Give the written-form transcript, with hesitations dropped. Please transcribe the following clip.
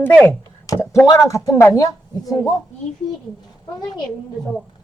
근데 동아랑 같은 반이야? 이 친구? 이휘린이요. 선생님, 근데 저.